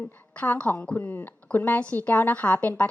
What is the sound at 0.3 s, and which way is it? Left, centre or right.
A woman's voice, left.